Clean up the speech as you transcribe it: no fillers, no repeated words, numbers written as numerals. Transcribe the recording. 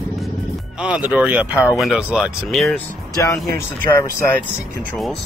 On the door, you have power windows, locks, and mirrors. Down here's the driver's side seat controls.